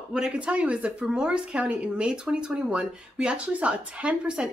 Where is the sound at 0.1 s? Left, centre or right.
Right.